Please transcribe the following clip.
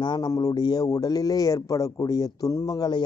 நம்மளுடைய உடலிலே ஏற்படக்கூடிய துன்பங்களை.